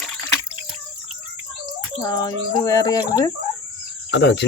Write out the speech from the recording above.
இது வேறையாகுது. அதான்.